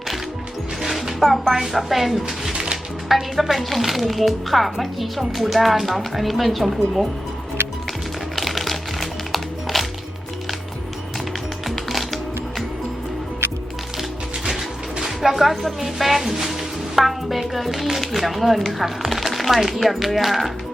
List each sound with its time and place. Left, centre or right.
0.8 s music: centre
1.5 s speech: centre
2.2 s a sound: right
3.1 s speech: centre
8.4 s music: centre
11.7 s music: centre
15.0 s music: centre
15.8 s speech: centre